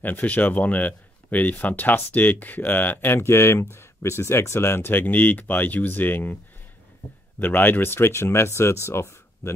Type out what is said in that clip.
And Fischer won a really fantastic endgame with his excellent technique by using the right restriction methods of the